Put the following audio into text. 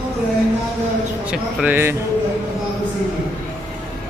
Siyempre.